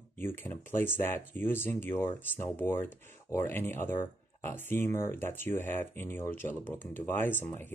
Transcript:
You can place that using your snowboard or any other themer that you have in your jailbroken device. In my